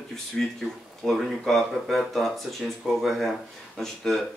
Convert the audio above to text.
Свідків Лавренюка ПП та Сачинського ВГ. Значить,